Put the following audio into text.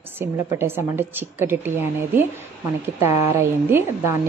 సిమ్లో పెట్టేసామంటే చిక్కటి టీ అనేది మనకి తయారయ్యింది. దాన్ని.